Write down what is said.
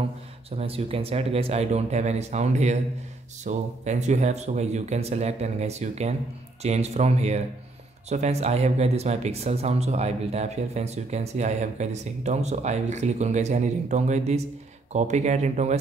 So friends, you can set guys, I don't have any sound here. So friends, you have, so guys you can select and guys you can change from here. So friends, I have guys this my pixel sound, so I will tap here. Friends, you can see I have guys this ringtone, so I will click on guys any ringtone guys, this copycat ringtone guys.